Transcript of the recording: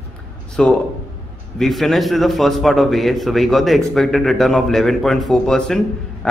So we finished with the first part of A. So we got the expected return of 11.4%.